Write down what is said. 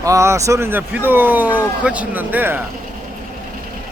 아, 서로 이제 비도 그쳤는데.